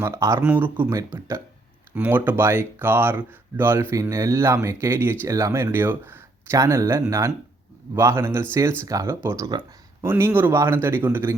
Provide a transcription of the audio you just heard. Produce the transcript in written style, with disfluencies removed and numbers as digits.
600க்கும் மேற்பட்ட motor bike, car, dolphin எல்லாமே, KDH எல்லாமே என்னுடைய சேனலில் நான் வாகனங்கள் சேல்ஸுக்காக போட்டிருக்கிறேன். நீங்கள் ஒரு வாகனம் தேடி கொண்டிருக்கிறீங்க.